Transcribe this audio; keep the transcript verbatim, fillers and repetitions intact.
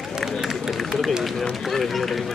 Sí, creo que me da un poco de miedo también.